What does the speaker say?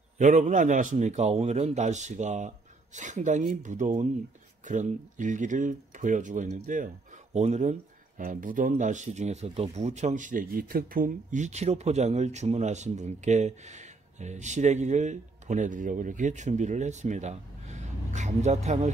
여러분 안녕하십니까? 오늘은 날씨가 상당히 무더운 그런 일기를 보여주고 있는데요. 오늘은 무더운 날씨 중에서도 무청 시래기 특품 2kg 포장을 주문하신 분께 시래기를 보내드리려고 이렇게 준비를 했습니다. 감자탕을